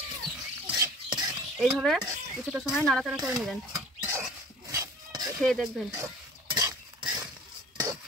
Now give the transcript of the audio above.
এইভাবে কিছুটা সময় নাড়াচাড়া করে নেবেন, খেয়ে দেখবেন।